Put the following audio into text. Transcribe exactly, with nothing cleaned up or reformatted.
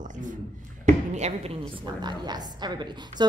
Life. Mm. You need, everybody needs to know that. Yes, everybody. So.